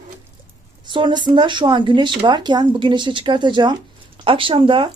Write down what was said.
Sonrasında şu an güneş varken bu güneşi çıkartacağım. Akşam da.